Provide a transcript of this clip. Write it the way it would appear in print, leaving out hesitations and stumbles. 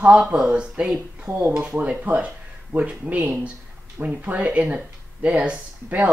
Hoppers, they pull before they push, which means when you put it in this barrel.